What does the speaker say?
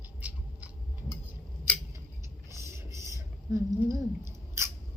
อืม